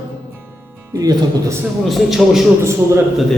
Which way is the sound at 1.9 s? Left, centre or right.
Centre.